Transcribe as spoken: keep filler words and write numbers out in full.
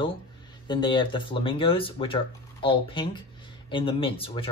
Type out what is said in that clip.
Then they have the flamingos, which are all pink, and the mints, which are